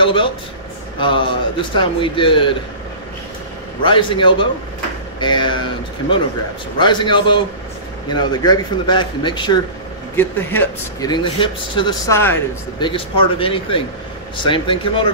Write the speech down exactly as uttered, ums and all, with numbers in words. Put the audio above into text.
Yellow belt. Uh, this time we did rising elbow and kimono grab. So rising elbow, you know, they grab you from the back, you make sure you get the hips. Getting the hips to the side is the biggest part of anything. Same thing kimono.